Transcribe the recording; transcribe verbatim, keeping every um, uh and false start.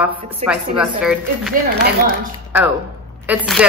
It's spicy mustard. It's dinner, not And- lunch. Oh, it's dinner.